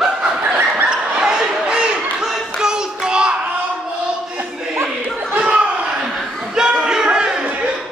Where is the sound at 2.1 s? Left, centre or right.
Centre.